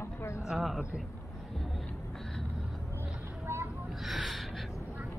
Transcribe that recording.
Ah, okay.